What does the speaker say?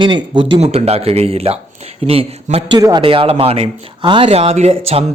ബുദ്ധിമുട്ടുണ്ടാക്കുകയില്ല. ഇനി മറ്റൊരു അടയാളമാണ് ആ രാവിലെ.